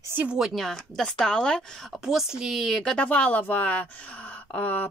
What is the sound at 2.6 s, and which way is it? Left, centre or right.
Speech, centre.